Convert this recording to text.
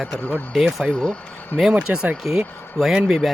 యాత్రలో డే 5. మేము వచ్చేసరికి YNB.